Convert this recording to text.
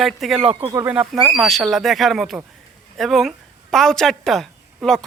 Side থেকে লক্ষ্য করবেন আপনারা, মাশাআল্লাহ দেখার মতো। এবং পাও চারটা লক্ষ্য।